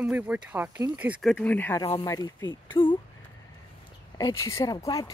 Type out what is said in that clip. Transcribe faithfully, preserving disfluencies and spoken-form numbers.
We were talking because Goodwin had all muddy feet too. And she said, I'm glad to